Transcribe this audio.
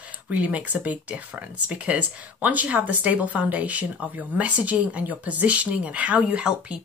really makes a big difference, because once you have the stable foundation of your messaging and your positioning and how you help people,